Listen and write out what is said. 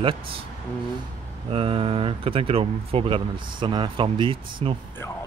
Lett. Hva tenker du om forberedelsene fram dit nå? Ja,